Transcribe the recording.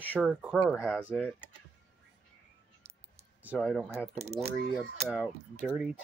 Sure, Crower has it, so I don't have to worry about dirty